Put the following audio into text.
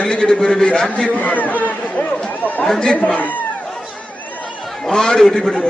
ஜல்லிக்கட்டு பிரிவு ரஞ்சித் மாடு. ரஞ்சித் மாடு மாடு வெற்றி பெற்று.